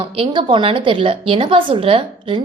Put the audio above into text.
எங்க போனான்னு தெரியல. என்னப்பா சொல்ற? 2